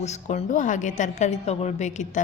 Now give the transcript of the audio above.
ಮುಗಿಸ್ಕೊಂಡು ಹಾಗೆ ತರಕಾರಿ ತೊಗೊಳ್ಬೇಕಿತ್ತಲ್ಲ.